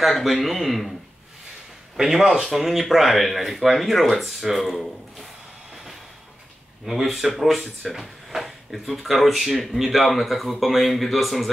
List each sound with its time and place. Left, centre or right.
0.2 s speech: centre
2.0 s speech: centre
6.9 s speech: centre